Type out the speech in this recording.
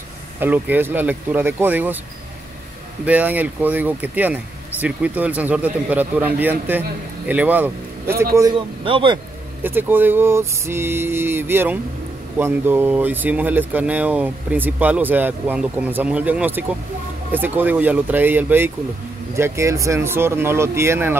A lo que es la lectura de códigos, vean el código que tiene: circuito del sensor de temperatura ambiente elevado. Este código, no, pues, este código, si vieron cuando hicimos el escaneo principal, o sea, cuando comenzamos el diagnóstico, este código ya lo traía el vehículo, ya que el sensor no lo tiene en la